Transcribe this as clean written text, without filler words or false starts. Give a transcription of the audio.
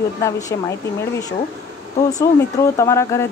યોજના વિશે માહિતી મેળવીશું. તો શું મિત્રો, તમારા ઘરે